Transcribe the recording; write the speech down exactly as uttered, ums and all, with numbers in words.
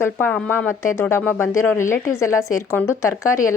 ಸ್ವಲ್ಪ ಅಮ್ಮ ಮತ್ತು ದೊಡ್ಡಮ್ಮ ಬಂದಿರೋ ರಿಲೇಟಿವ್ಸ್ ಎಲ್ಲ ಸೇರಿಕೊಂಡು ತರಕಾರಿ ಎಲ್ಲ.